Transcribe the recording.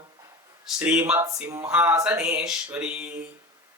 శ్రీమత్సింహాసనేశ్వరి.